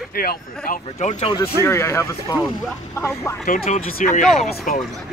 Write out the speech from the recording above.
Hey, Alfred, Alfred, don't tell Jasiri I have his phone. Don't tell Jasiri I have his phone.